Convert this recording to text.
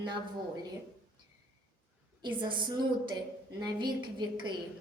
На волі і заснути на вік віки.